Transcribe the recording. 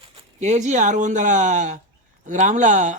KG 600 గ్రాముల.